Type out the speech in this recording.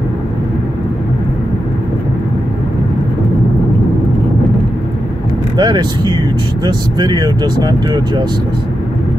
That is huge. This video does not do it justice.